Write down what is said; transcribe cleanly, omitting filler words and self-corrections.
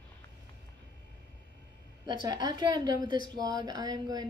That's right. After I'm done with this vlog, I am going